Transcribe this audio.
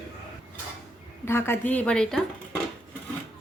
ঢাকা দিয়ে এবার এটা।